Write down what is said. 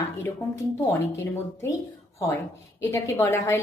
এরকম কিন্তু অনেকের মধ্যেই হয়। এটাকে বলা হয়।